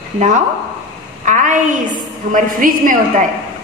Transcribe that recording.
Now ice हमारे fridge में होता है।